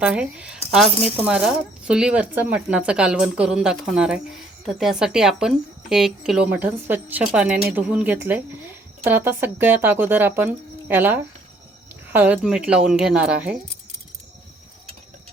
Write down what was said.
आहे. आज मी तुम्हाला चुलीवरचं मटणाचं कालवण करून दाखवणार आहे. तर त्यासाठी आपण हे 1 किलो मटण स्वच्छ पाण्याने धुवून घेतलं आहे. तर आता सगळ्यात अगोदर आपण याला हळद मीठ लावून घेणार आहे.